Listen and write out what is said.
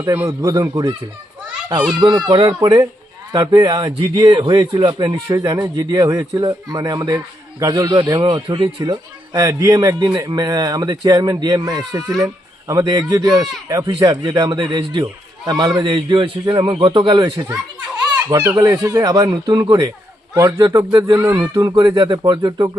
এবং উদ্বোধন করেছিলেন। হ্যাঁ, উদ্বোধন করার পরে তারপরে জিডিএ হয়েছিল, আপনারা নিশ্চয়ই জানেন জিডিএ হয়েছিল, মানে আমাদের গাজলডোবা ডেভেলপমেন্ট অথরিটি ছিল। ডিএম একদিন আমাদের চেয়ারম্যান ডিএম এসেছিলেন, আমাদের এক্সিকিউটিভ অফিসার যেটা আমাদের এসডিও, মালবাজার এসডিও এসেছিলেন এবং গতকালও এসেছেন। গতকাল এসেছে। আবার নতুন করে পর্যটকদের জন্য নতুন করে যাতে পর্যটক।